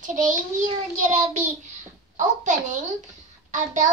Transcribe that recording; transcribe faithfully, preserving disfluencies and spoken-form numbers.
Today we are gonna be opening a Bell.